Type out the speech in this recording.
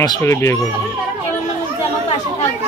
মানুষ পেলে বিয়ে করবেন? কেমন মানুষ যে আমার পাশে থাকবে।